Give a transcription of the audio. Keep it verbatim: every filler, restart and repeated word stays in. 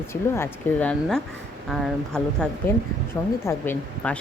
ছিল আজকের রান্না। আর ভালো থাকবেন, সঙ্গে থাকবেন, পাশে।